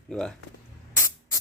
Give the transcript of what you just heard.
Di ba?